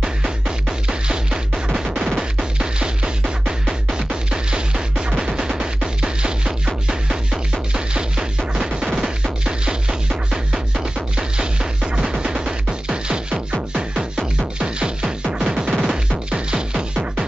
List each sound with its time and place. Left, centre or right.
0.0 s music: centre